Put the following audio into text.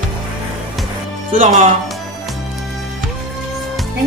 知道吗？